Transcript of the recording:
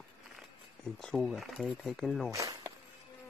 Tiền xu và thấy cái lồi.